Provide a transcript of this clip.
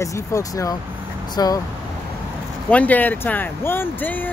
As you folks know. So one day at a time. One day.